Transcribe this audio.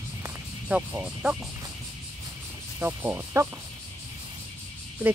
トコトコ。トコトコ。くれ。